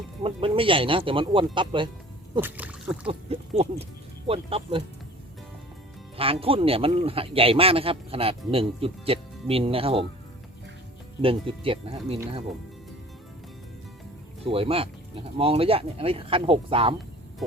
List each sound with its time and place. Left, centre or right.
0.2 s speech: right
2.4 s speech: centre
3.1 s speech: right
6.1 s speech: right
11.2 s speech: right
14.4 s speech: right